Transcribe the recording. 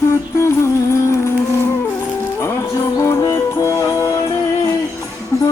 তোমারে আজ মনে পড়ে।